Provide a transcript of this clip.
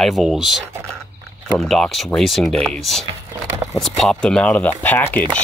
Rivals from Doc's Racing Days. Let's pop them out of the package.